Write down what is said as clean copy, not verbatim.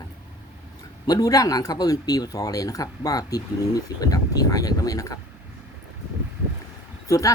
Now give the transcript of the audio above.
มาดูด้านหลังครับว่าเป็นปีพศอะไรนะครับ ว่าติดอยู่1 ใน 10อันดับที่หายากหรือไม่นะครับ ส่วนด้าน